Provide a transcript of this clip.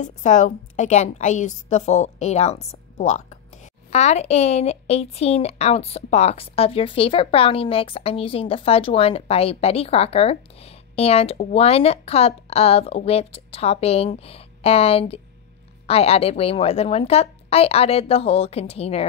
So again, I used the full 8-ounce block. Add in 18-ounce box of your favorite brownie mix. I'm using the fudge one by Betty Crocker, and 1 cup of whipped topping. And I added way more than 1 cup. I added the whole container.